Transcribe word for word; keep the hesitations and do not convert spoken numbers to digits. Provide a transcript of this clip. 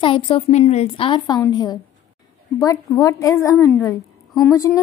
Types of minerals are found here. But what is a mineral? Homogeneous.